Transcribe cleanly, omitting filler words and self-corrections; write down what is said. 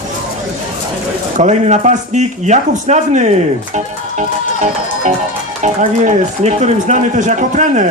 Kolejny napastnik Jakub Snadny. Tak jest, niektórym znany też jako trener.